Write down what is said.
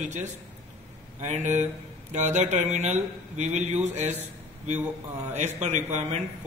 Switches, and the other terminal we will use as per requirement.